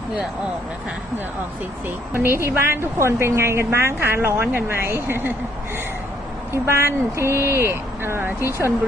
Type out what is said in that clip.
เหงื่อออกนะคะ เหงื่อออกซิกๆวันนี้ที่บ้านทุกคนเป็นไงกันบ้างคะร้อนกันไหม ที่บ้านที่ชลบุ